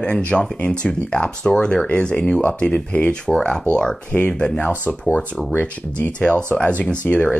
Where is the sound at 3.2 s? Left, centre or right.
Centre; by 4.9 s left.